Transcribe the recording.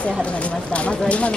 制覇となりました。まずは今の。